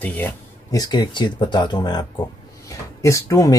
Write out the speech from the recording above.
है। इसके एक चीज़ बता दूं मैं आपको, इस टू।